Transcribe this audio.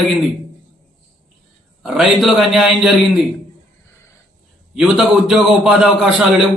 జరిగింది, రైతులకు అన్యాయం జరిగింది, యువతకు ఉద్యోగ ఉపాధి అవకాశాలు లేవు.